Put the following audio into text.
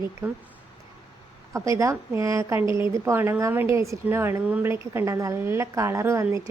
അപ്പോൾ ഇതാ കണ്ടില്ലേ, ഇതിപ്പോൾ ഉണങ്ങാൻ വേണ്ടി വെച്ചിട്ടുണ്ട്. ഉണങ്ങുമ്പോഴേക്ക് കണ്ടാൽ നല്ല കളറ് വന്നിട്ടുണ്ട്.